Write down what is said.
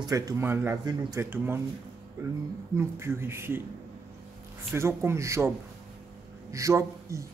Vêtements, laver nos vêtements, nous purifier. Faisons comme Job. Job,